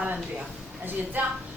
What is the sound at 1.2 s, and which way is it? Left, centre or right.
Speech, right.